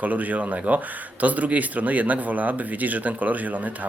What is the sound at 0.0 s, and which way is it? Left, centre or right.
Speech, right.